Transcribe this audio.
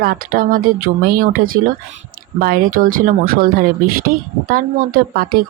রাতটা আমাদের জমেই উঠেছিল। বাইরে চলছিল মুষলধারে বৃষ্টি, তার মধ্যে পাতে।